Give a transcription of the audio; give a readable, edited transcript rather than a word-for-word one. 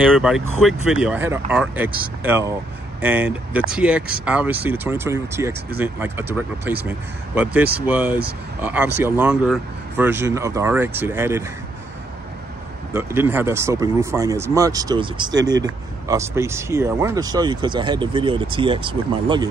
Hey everybody, quick video. I had an RXL and the TX, obviously the 2020 TX isn't like a direct replacement, but this was obviously a longer version of the RX. It added, it didn't have that sloping roofline as much. There was extended space here. I wanted to show you because I had the video of the TX with my luggage.